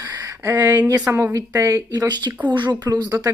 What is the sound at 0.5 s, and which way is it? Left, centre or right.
Speech, right.